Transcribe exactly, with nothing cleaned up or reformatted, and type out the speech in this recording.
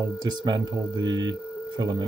I'll dismantle the filament.